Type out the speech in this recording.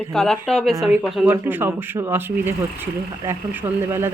কালারটাও বেশ আমি পছন্দ বড্ড করলাম। অসুবিধে হচ্ছিল। আর এখন সন্ধেবেলা।